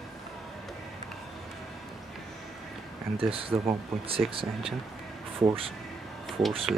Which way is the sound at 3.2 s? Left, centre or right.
Right.